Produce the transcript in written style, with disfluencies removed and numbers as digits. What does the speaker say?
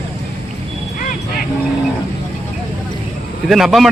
ಇದನ್ನ ಹಬ್ಬ.